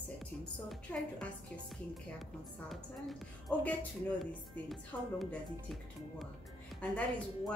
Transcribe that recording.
Setting. So try to ask your skincare consultant or get to know these things. How long does it take to work? And that is why.